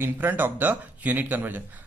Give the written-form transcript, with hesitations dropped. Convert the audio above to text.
In front of the unit conversion.